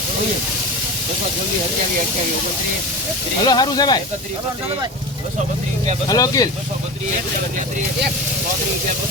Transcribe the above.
226, 27, 28, 29. Hello, સારું છે ભાઈ. 31, 32, 232 રૂપિયા. હલો, અકીલ. 232, 31, 33, 34 રૂપિયા.